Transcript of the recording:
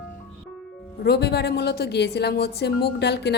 রবিবারে মূলত গিয়েছিলাম হচ্ছে মুগ ডাল কেনার।